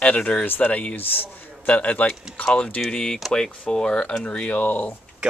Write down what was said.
Editors that I use that I'd like Call of Duty, Quake 4, Unreal.